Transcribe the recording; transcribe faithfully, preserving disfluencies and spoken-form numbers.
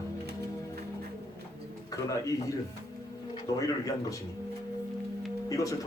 그러나 이 일은 너희를 위한 것이니 이것을.